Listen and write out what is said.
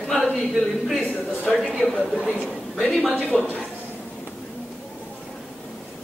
Technology will increase the stability of the building many multiple times.